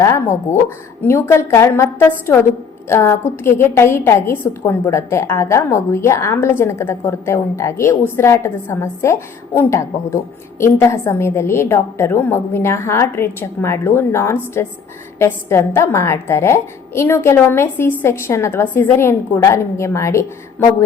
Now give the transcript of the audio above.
ಮಗು nuchal card ಮತ್ತಷ್ಟು ಅದು ಕುತ್ತಿಗೆಗೆ ಟೈಟ್ ಆಗಿ ಸುತ್ಕೊಂಡ್ಬಿಡುತ್ತೆ. ಆಗ ಮಗುವಿಗೆ ಆಮ್ಲಜನಕದ ಕೊರತೆ ಉಂಟಾಗಿ ಉಸಿರಾಟದ ಸಮಸ್ಯೆ ಉಂಟಾಗಬಹುದು. ಇಂತಹ ಸಮಯದಲ್ಲಿ ಡಾಕ್ಟರು ಮಗುವಿನ heart rate check ಮಾಡಲು ನಾನ್ ಸ್ಟ್ರೆಸ್ ಟೆಸ್ಟ್ ಅಂತ ಮಾಡ್ತಾರೆ. ಇನ್ನು ಕೆಲವೊಮ್ಮೆ ಸಿ ಸೆಕ್ಷನ್ ಅಥವಾ ಸಿಸರಿಯನ್ ಕೂಡ ನಿಮಗೆ ಮಾಡಿ ಮಗುವಿನ.